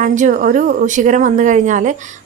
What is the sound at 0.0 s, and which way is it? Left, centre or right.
A woman's voice, right.